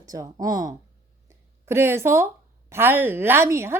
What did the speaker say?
그래서 발람이.